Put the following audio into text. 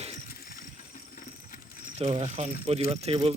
তো এখন পরিবার থেকে।